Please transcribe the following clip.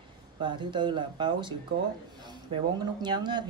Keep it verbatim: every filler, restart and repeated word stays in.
Và thứ tư là báo sự cố. Về bốn cái nút nhấn á,